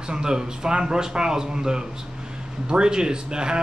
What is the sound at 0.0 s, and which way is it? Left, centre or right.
A man's voice, centre.